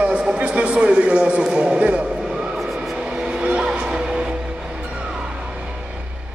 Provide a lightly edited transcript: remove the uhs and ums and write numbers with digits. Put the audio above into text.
En plus, le son est dégueulasse au fond. On est là.